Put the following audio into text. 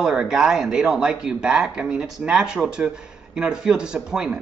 Or a guy and they don't like you back, I mean, it's natural to feel disappointment.